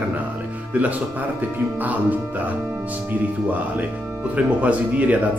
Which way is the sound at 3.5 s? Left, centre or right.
Right.